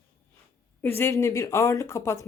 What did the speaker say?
Üzerine bir ağırlık kapatmak.